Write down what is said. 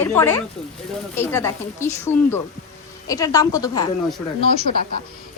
এরপরে এইটা দেখেন কি সুন্দর, এটার দাম কত ভাই? 900 টাকা। 900 টাকা।